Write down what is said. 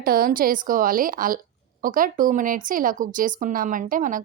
Turn చేసుకోవాలి. ఒక 2 minutes ఇలా కుక్ చేసుకున్నామంటే మనకు.